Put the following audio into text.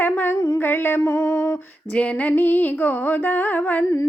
మంగళము జననీ గోదావందనము.